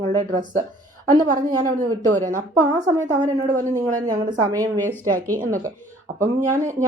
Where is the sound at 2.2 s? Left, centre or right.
Right.